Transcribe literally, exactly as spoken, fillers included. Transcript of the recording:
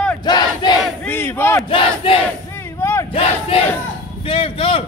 Justice! We want justice! We want justice! Save the